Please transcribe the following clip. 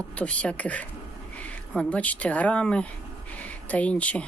Всяких, от бачите, грами та інші.